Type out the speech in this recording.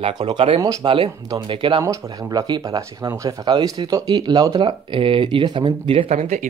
La colocaremos, ¿vale? Donde queramos, por ejemplo aquí, para asignar un jefe a cada distrito, y la otra directamente.